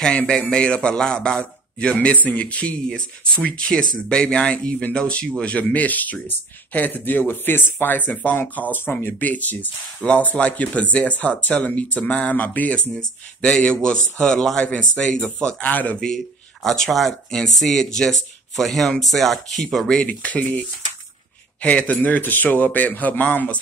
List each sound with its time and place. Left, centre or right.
0.4 s a man's voice: centre
3.6 s a man's voice: centre
5.4 s speech: left
12.9 s a man's voice: centre
14.7 s speech: left
16.6 s a man's voice: centre
20.1 s speech: left